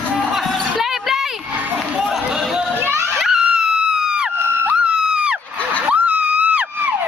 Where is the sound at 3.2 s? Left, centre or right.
Centre.